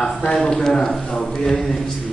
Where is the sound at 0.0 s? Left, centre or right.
Centre.